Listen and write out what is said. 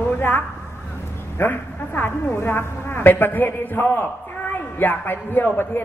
รัก นะ ภาษาที่หนูรักมาก เป็นประเทศที่ชอบ ใช่ อยากไปเที่ยวประเทศ